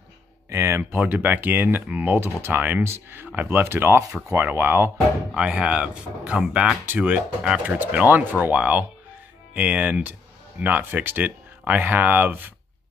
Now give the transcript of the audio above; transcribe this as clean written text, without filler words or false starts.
and plugged it back in multiple times. I've left it off for quite a while. I have come back to it after it's been on for a while and not fixed it. I have